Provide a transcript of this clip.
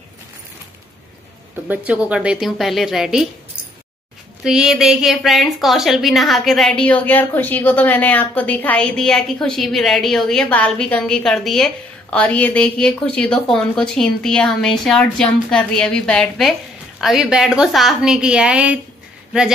तो बच्चों को कर देती हूँ पहले रेडी। तो ये देखिए फ्रेंड्स, कौशल भी नहा के रेडी हो गया और खुशी को तो मैंने आपको दिखाई दिया कि खुशी भी रेडी हो गई है, बाल भी कंघी कर दिए। और ये देखिए खुशी तो फोन को छीनती है हमेशा और जंप कर रही है अभी बेड पे। अभी बेड को साफ नहीं किया है, रजाई।